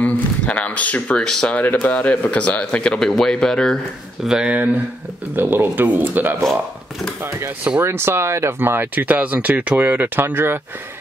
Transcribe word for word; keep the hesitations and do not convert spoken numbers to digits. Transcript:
And I'm super excited about it because I think it'll be way better than the little dual that I bought. All right guys, so we're inside of my two thousand two Toyota Tundra.